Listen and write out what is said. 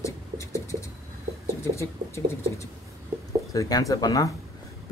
So இது cancel பண்ணால்.